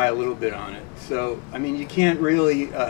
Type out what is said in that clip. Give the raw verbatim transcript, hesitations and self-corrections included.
A little bit on it. So, I mean, you can't really uh,